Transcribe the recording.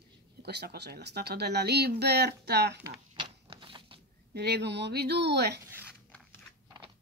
E questa cos'è? La Statua della Libertà? No. Lego Movie 2.